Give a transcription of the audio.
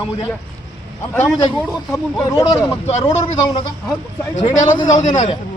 थांबू द्या. आम्ही थांबू द्या. रोडवर थांबून काय रोडवर, मग रोडवर बी थांबू नका. हा, साईडला. झेंड्याला तर जाऊ देणार.